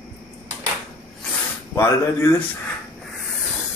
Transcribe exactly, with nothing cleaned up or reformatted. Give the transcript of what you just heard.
Why did I do this?